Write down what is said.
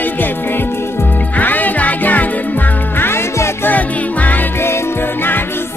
Ga-efe gị, anyị ga-aja gị mma, anyị ga-eto gị ma anyị dị ndụ narị.